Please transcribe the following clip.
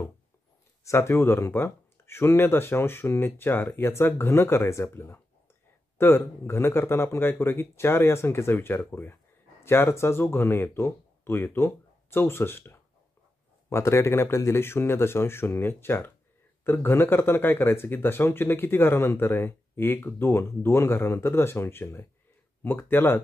सातवे उदाहरण पहा, 0.04 याचा घन करायचा आहे आपल्याला. तर घन करताना आपण काय करूया की 4 या संख्येचा विचार करूया. 4चा जो घन येतो तो येतो 64. मात्र या ठिकाणी आपल्याला दिले 0.04. तर घन करताना काय करायचं की दशांश चिन्ह किती घरानंतर आहे, 1 2, 2 घरानंतर दशांश चिन्ह आहे. मग त्याला